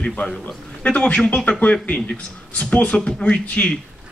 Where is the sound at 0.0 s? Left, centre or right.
Left.